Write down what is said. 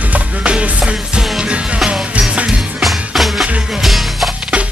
The North 649 for the nigga.